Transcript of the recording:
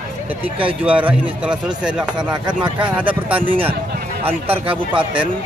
Ketika juara ini telah selesai dilaksanakan, maka ada pertandingan antar kabupaten.